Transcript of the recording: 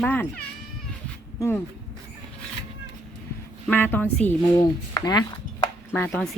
บ้าน มาตอน4 โมงนะ มาตอน